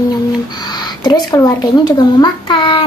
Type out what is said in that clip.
Terus keluarganya juga mau makan.